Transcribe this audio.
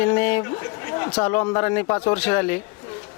चालू आमदारांनी 5 वर्ष झाली.